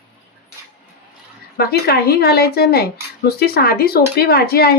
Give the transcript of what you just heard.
बाकी काही घालायचं नाही, नुसती साधी सोपी भाजी आहे.